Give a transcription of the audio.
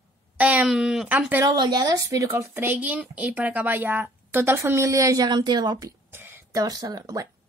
En Perol Ollada, espero que els treguin, i per acabar ja tota la família gegantera del Pi de Barcelona. Bueno.